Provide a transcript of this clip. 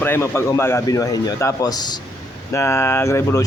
Primo pag umaga binuhahin nyo. Tapos, nag-revolution.